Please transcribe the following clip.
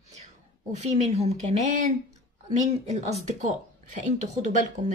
وفي منهم كمان من الأصدقاء، فانتوا خدوا بالكم.